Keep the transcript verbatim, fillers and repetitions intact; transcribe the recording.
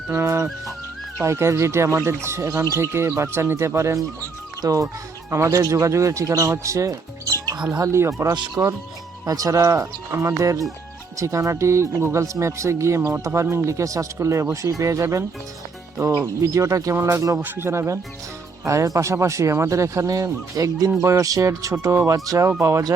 আপনারা পাইকারি রেটে আমাদের এখান থেকে বাচ্চা নিতে পারেন। তো আমাদের যোগাযোগের ঠিকানা হচ্ছে হালহালি অপরাস্কর। এছাড়া আমাদের ঠিকানাটি গুগল ম্যাপসে গিয়ে মমতা ফার্মিং লিখে সার্চ করলে অবশ্যই পেয়ে যাবেন। তো ভিডিওটা কেমন লাগলো অবশ্যই জানাবেন। আর এর পাশাপাশি আমাদের এখানে একদিন বয়সের ছোট বাচ্চাও পাওয়া যায়।